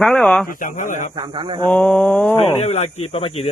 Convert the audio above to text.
ครั้งเลยเหรอ ฉีดสามครั้งเลยครับ สามครั้งเลย โอ้ ใช้ระยะเวลากี่ประมาณกี่เดือน